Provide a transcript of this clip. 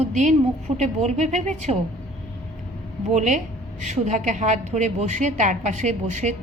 দিন মুখ ফুটে বলবে ভেবেছ? বলে সুধাকে হাত ধরে বসে তার পাশে বসে।